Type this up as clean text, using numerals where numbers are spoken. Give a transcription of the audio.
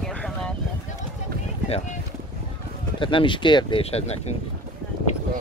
Ja. Tehát nem is kérdés ez nekünk.